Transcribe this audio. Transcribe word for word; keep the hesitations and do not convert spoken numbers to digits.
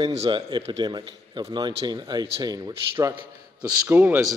Influenza epidemic of nineteen eighteen, which struck the school as